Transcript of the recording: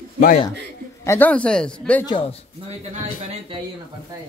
Vaya. Entonces, bichos. No viste nada diferente ahí en la pantalla.